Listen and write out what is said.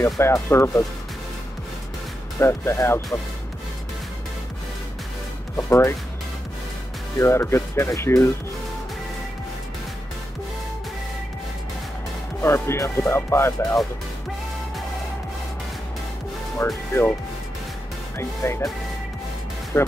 A fast surface, best to have some brakes. Here at are good tennis shoes. RPM's about 5,000. We're still maintaining. Trim.